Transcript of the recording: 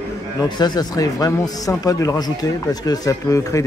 Donc ça serait vraiment sympa de le rajouter parce que ça peut créer